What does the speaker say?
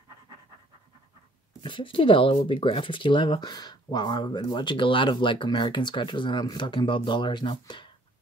$50 would be great. 50 leva. Wow, I've been watching a lot of like American scratchers and I'm talking about dollars now.